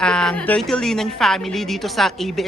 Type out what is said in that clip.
Ang Dirty Linen Family dito sa ABS.